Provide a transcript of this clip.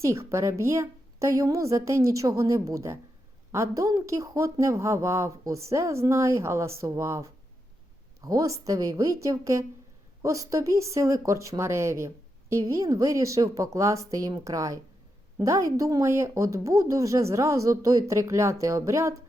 Всіх переб'є, та йому за те нічого не буде. А Дон Кіхот не вгавав, усе знай галасував. Гостеві витівки остобісіли корчмареві, і він вирішив покласти їм край. Дай, думає, от буду вже зразу той триклятий обряд.